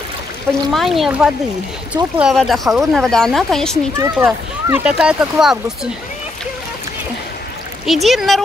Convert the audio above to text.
Понимание воды. Теплая вода, холодная вода. Она, конечно, не теплая, не такая, как в августе. Иди на.